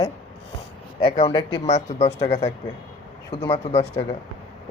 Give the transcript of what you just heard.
Account active মাত্র 10 টাকা থাকবে, শুধুমাত্র 10 টাকা।